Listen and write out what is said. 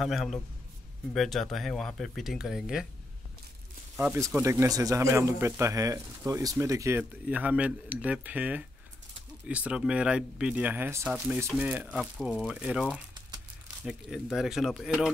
में हम लोग बैठ जाता है, वहाँ पे फिटिंग करेंगे। आप इसको देखने से जहाँ में हम लोग बैठता है तो इसमें देखिए यहाँ में लेफ्ट है, इस तरफ में राइट भी दिया है, साथ में इसमें आपको एरो, एक direction of arrow.